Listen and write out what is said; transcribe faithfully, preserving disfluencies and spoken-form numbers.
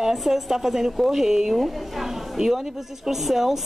Essa está fazendo correio e ônibus de excursão.